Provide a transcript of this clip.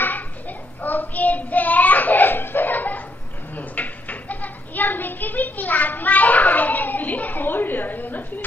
Okay, there. You're making me clap my hands. Feeling cold, yeah. You're not feeling.